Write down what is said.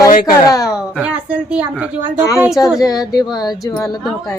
कारवाई करा. जे असेल ती आमच्या जीवाला धोका आहे आमच्या इथून. जीवाला धोका आहे.